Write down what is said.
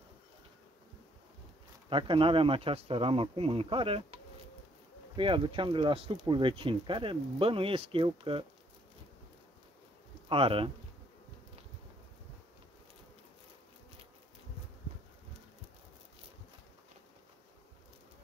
Dacă n-aveam această ramă cu mâncare, îi aduceam de la stupul vecin, care bănuiesc eu că are.